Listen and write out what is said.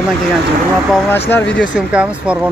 Kelgancha, hurmatli obunachilar, video syomkamiz Farg'ona.